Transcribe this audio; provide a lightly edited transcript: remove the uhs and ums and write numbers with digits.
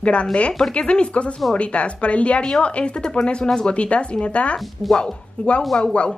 grande, porque es de mis cosas favoritas. Para el diario, este te pones unas gotitas y neta, wow, wow, wow, wow.